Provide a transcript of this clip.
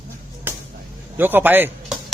ยกเข้าไป